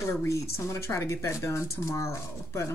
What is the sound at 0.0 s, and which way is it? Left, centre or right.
A woman's voice, left.